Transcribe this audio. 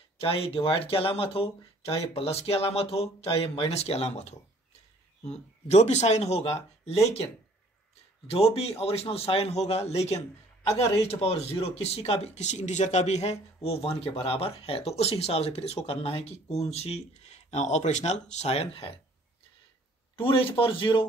चाहे डिवाइड की अलामत हो, चाहे प्लस की अलामत हो, चाहे माइनस की अलामत हो, जो भी साइन होगा, लेकिन जो भी ऑपरेशनल साइन होगा, लेकिन अगर raised power 0 किसी का भी, किसी इंटीजर का भी है, वो 1 के बराबर है। तो उसी हिसाब से फिर इसको करना है कि कौन सी ऑपरेशनल साइन है। 2 raised power 0।